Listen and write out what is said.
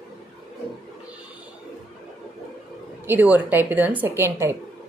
இது ஒரு டைப், இது வந்து செகண்ட் டைப்.